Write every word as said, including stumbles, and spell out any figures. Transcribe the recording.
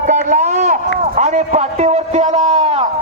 काढला आणि पाठीवरती आला.